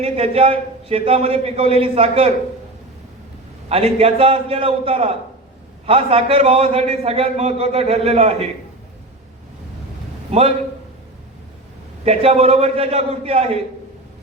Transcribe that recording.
त्याच्या शेतामध्ये पिकवलेली साखर आणि त्याचा असलेला उतारा हा साखर भावासाठी सगळ्यात महत्वाचा ठरलेला आहे. मग त्याच्याबरोबरच्या ज्या गोष्टी आहेत.